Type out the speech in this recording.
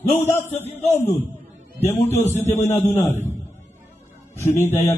Lăudat să fie Domnul! De multe ori suntem în adunare și mintea ea.